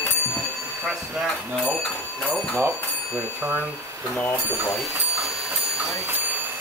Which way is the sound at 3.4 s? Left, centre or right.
Right.